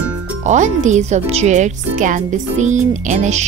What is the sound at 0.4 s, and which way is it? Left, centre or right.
Speech, right.